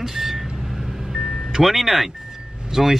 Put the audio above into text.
29th. There's only